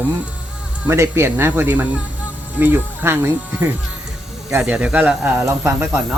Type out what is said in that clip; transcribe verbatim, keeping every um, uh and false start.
ผม ไม่ได้เปลี่ยนนะพอดีมัน มีอยู่ข้างนึง ก็เดี๋ยวเดี๋ยวก็ลองฟังไปก่อนเนาะ